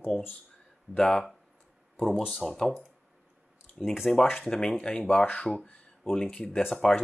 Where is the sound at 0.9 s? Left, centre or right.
Centre.